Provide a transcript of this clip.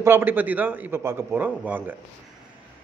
Property பற்றி தான் இப்போ பார்க்க போகிறோம், வாங்க.